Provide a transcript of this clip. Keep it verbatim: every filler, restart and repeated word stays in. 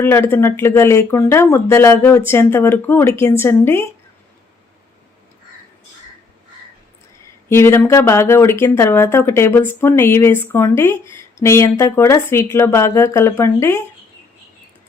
ఆడుతున్నట్లుగా లేకుండా ముద్దలాగా వచ్చేంత వరకు ఉడికించండి. ఈ విధంగా బాగా ఉడికిన తర్వాత ఒక టేబుల్ స్పూన్ నెయ్యి వేసుకోండి. నెయ్యి అంతా కూడా స్వీట్లో బాగా కలపండి.